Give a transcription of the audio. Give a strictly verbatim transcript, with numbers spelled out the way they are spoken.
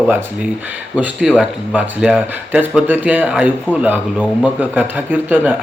वाचली, गोष्टी वाच वाचल्या, त्याच पद्धतीने ऐकू लागलो. मग कथाकीर्तन.